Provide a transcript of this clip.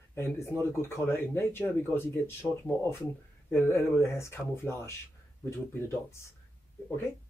And it's not a good collar in nature because he gets shot more often than an animal that has camouflage, which would be the dots. Okay?